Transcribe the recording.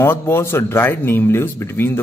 Mothballs or dried neem leaves between the